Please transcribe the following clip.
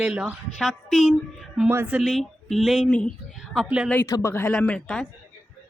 ह्या तीन मजली लेणी आपल्याला इथं बघायला मिळतात.